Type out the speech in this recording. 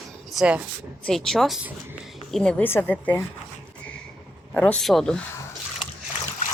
Цей час і не висадити розсаду.